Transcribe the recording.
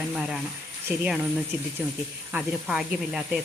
ാണ്. ശരിയാണോ എന്ന് ചിന്തിച്ചു നോക്കി. അതിന് ഭാഗ്യമില്ലാത്ത.